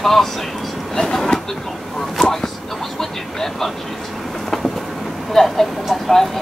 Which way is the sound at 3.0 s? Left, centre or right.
Centre.